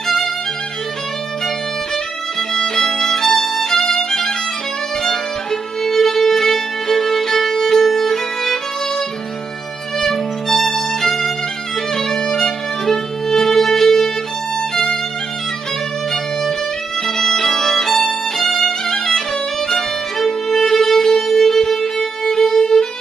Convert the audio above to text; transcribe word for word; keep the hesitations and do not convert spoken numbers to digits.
(no speech)